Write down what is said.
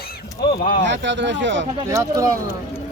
ও ভাই। হ্যাঁ, তাড়াতাড়ি এসো।